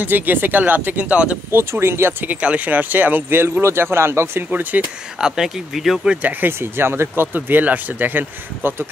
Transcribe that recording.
যে গেছে কাল রাতে কিন্তু আমাদের প্রচুর ইন্ডিয়া থেকে কালেকশন আসছে এবং বেলগুলো যখন আনবক্সিং করেছি আপনাকে ভিডিও করে দেখাইছি যে আমাদের কত বেল আসছে। দেখেন কত।